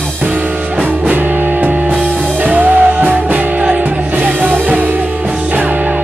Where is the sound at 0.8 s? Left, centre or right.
Right.